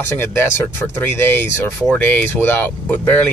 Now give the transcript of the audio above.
A desert for 3 days or 4 days with barely